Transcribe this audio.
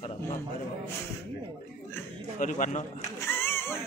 Sorry partner.